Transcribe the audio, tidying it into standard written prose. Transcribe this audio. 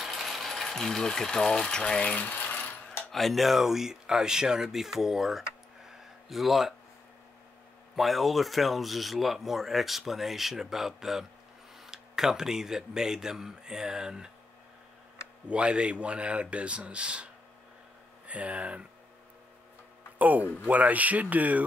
You look at the Ultrain. I know I've shown it before. There's a lot. My older films, there's a lot more explanation about the company that made them and why they went out of business. And oh, what I should do